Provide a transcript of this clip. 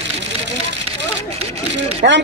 प्रणाम।